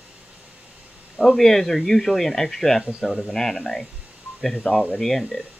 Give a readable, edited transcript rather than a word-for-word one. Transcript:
OVAs are usually an extra episode of an anime that has already ended.